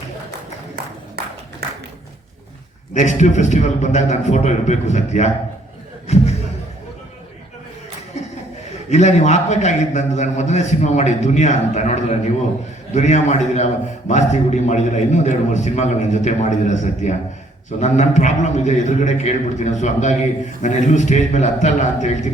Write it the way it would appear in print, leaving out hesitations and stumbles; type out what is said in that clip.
Next festival ಬಂದಾಗ ನನ್ನ photo ಇರಬೇಕು ಸತ್ಯ. ಇಲ್ಲ, ನೀವು ಹಾಕ್ಬೇಕಾಗಿದ್ದು ನಂದು. ನಾನು ಮೊದಲನೇ ಸಿನಿಮಾ ಮಾಡಿ ದುನಿಯಾ ಅಂತ ನೋಡಿದ್ರೆ ನೀವು ದುನಿಯಾ ಮಾಡಿದಿರ, ಮಾಸ್ತಿ ಗುಡಿ ಮಾಡಿದಿರ, ಇನ್ನೊಂದು ಎರಡು ಮೂರು ಸಿನಿಮಾಗಳು ನನ್ನ ಜೊತೆ ಮಾಡಿದಿರ ಸತ್ಯ. ಸೊ ನನ್ನ ಪ್ರಾಬ್ಲಮ್ ಇದೆ, ಎದುರುಗಡೆ ಕೇಳ್ಬಿಡ್ತೀನಿ. ಸೊ ಹಂಗಾಗಿ ನಾನು ಎಲ್ಲೂ ಸ್ಟೇಜ್ ಮೇಲೆ ಹತ್ತಲ್ಲ ಅಂತ ಹೇಳ್ತೀನಿ.